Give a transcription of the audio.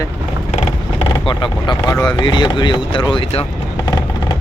ફોટા ફોટા પાડવા, વીડિયો વીડિયો ઉતારવો હોય તો.